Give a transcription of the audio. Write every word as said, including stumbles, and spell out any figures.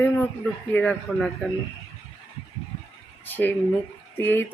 মুখ লুকিয়ে রাখো না কেন, সেই মুখ দিয়েই।